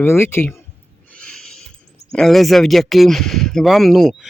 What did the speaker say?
Великий. Але завдяки вам, ну,